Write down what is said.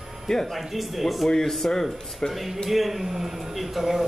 Yes. Like these days. Were you served? I mean, we didn't eat a lot.